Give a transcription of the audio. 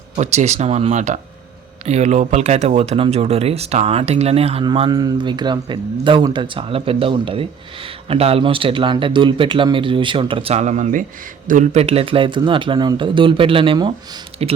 వచ్చేసినాం అనమాట. ఇక లోపలికి అయితే పోతున్నాం చూడుర్రి. స్టార్టింగ్లోనే హనుమాన్ విగ్రహం పెద్దగా ఉంటుంది, చాలా పెద్దగా ఉంటుంది. అంటే ఆల్మోస్ట్ ఎట్లా అంటే ధూల్పేటలో మీరు చూసి ఉంటారు చాలామంది, ధూల్పేటలో ఎట్లా అవుతుందో అట్లనే ఉంటుంది. ధూల్పేటలోనేమో ఇట్లా.